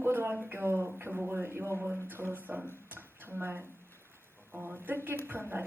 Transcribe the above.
고등학교 교복을 입어본 저로선 정말 뜻깊은 날이.